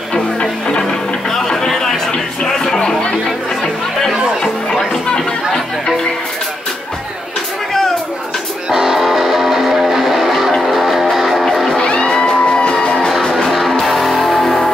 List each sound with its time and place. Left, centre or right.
0.1 s music: left
0.8 s music: centre
4.1 s music: right
5.0 s chatter: left
8.8 s music: centre
11.7 s music: left
13.5 s music: centre